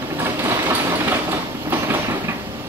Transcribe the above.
(no speech)